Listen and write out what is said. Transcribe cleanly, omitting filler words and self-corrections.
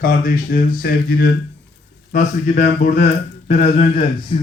Kardeşliğin, sevginin, nasıl ki ben burada biraz önce siz